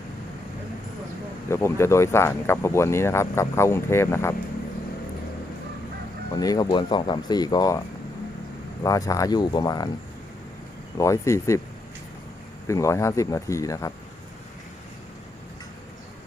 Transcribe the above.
เดี๋ยวผมจะโดยสารกับขบวนนี้นะครับกลับเข้ากรุงเทพนะครับ วันนี้ขบวน234ก็ ล่าช้าอยู่ประมาณ 140 ถึง 150 นาทีนะครับ